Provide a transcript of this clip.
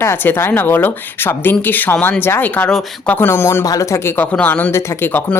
আছে, তাই না বলো? সব দিন কি সমান যায়? কারো কখনো মন ভালো থাকে, কখনো আনন্দে থাকে, কখনো।